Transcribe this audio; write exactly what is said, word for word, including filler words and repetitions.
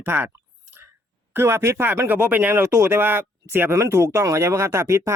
พลาด คือว่าผิดพลาดมันก็บ่เป็นหยังดอกตู้แต่ว่าเสียบให้มันถูกต้องเข้าใจบ่ครับถ้าผิดพลาด